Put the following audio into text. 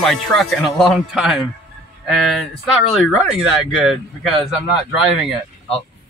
My truck in a long time, and it's not really running that good because I'm not driving it.